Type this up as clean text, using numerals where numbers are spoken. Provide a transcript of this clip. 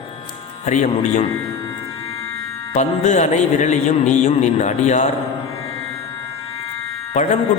அறிய முடியும். பந்து அணை விரலியும் நீயும் நின் அடியார் பழங்குடி.